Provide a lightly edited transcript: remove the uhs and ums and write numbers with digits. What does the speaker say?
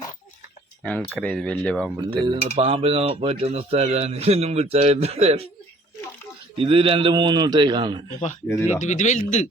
ഞങ്ങൾക്കറിയാം ഇത് വലിയ പാമ്പ്. ഇത് പാമ്പിനെ പറ്റുന്ന സ്ഥലമാണ്. ഇതിനും പിടിച്ചാൽ ഇത് 2-3 വട്ടമായി കാണും. ഇത് വലുത്.